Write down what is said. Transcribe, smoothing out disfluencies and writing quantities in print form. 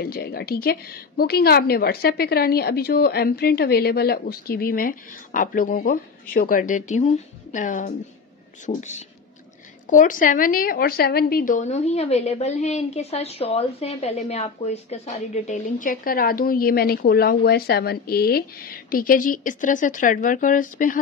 मिल जाएगा, ठीक है। बुकिंग आपने व्हाट्सएप पे करानी है। अभी जो M print available है उसकी भी मैं आप लोगों को शो कर देती हूँ। Suits code 7A और 7B दोनों ही अवेलेबल हैं, इनके साथ शॉल्स हैं। पहले मैं आपको इसका सारी डिटेलिंग चेक करा दूं। ये मैंने खोला हुआ है 7A, ठीक है जी। इस तरह से थ्रेड वर्क और इसमें।